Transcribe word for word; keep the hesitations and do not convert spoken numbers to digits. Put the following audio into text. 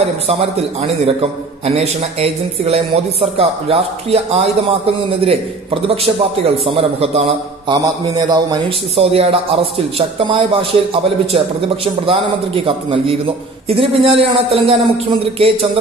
സമരത്തിൽ അണിനിരക്കും. അന്വേഷണ ഏജൻസികളെ മോദി സർക്കാർ രാഷ്ട്രീയ ആയുധമാക്കുന്നതിനെതിരെ പ്രതിപക്ഷ പാർട്ടികൾ സമരമുഖത്താണ്. ആം ആദ്മി നേതാവ് മനീഷ് സിസോദിയയുടെ അറസ്റ്റിൽ ശക്തമായ ഭാഷയിൽ അപലപിച്ച് പ്രതിപക്ഷം പ്രധാനമന്ത്രിക്ക് കത്ത് നൽകിയിരുന്നു. ഇതിന് പിന്നാലെയാണ് തെലങ്കാന മുഖ്യമന്ത്രി കെ ചന്ദ്ര.